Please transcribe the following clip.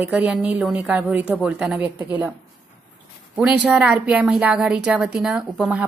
यांनी लोणी काळभोर इथं बोलताना व्यक्त केलं. पुणे शहर आरपीआय महिला आघाडीच्या वतीनं.